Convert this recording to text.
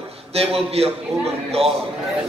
There will be a move of God.